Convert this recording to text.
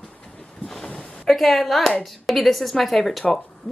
Okay, I lied. Maybe this is my favorite top.